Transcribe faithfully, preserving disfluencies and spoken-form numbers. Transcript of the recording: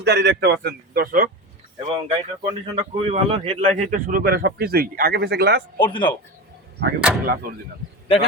গাড়ি দেখতে পাচ্ছেন দর্শক, এবং গাড়িটার কন্ডিশনটা খুবই ভালো। হেডলাইট হইতে শুরু করে সবকিছুই, আগে পিছে গ্লাস অরিজিনাল। আগে পিছে গ্লাস অরিজিনাল। দেখেন।